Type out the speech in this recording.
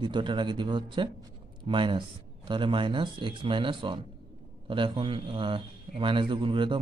দ্বিতীয়টার আগে দিবে হচ্ছে মাইনাস, তাহলে minus x minus one. তাহলে এখন মাইনাস দিয়ে গুণ করে দাও।